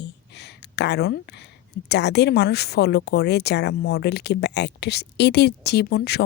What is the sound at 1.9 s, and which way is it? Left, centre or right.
Speech, left.